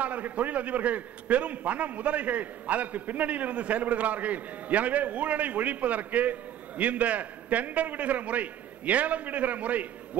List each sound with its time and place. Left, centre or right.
0.0 s a man's voice: right